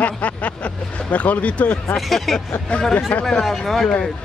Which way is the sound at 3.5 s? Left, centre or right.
Centre.